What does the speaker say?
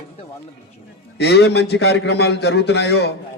ఏ ఏ మంచి కార్యక్రమాలు జరుగుతున్నాయో.